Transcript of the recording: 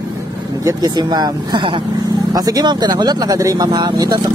Get kasi ma'am. Ah, sige ma'am, kanang hulat lang ka diri ma'am ha. Mangita sa.